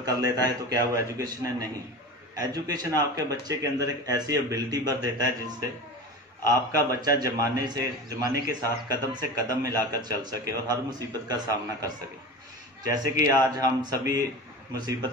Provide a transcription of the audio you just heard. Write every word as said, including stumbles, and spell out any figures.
कर लेता है तो क्या वो एजुकेशन है? नहीं। एजुकेशन आपके बच्चे के अंदर एक ऐसी एबिलिटी भर देता है जिससे आपका बच्चा ज़माने से ज़माने के साथ कदम से कदम मिलाकर चल सके और हर मुसीबत का सामना कर सके। जैसे कि आज हम सभी मुसीबत।